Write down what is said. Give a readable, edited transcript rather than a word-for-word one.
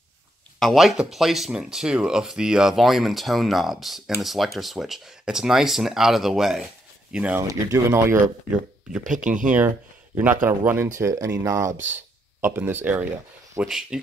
I like the placement too of the volume and tone knobs and the selector switch. It's nice and out of the way. You know, you're doing all your picking here. You're not going to run into any knobs up in this area, which you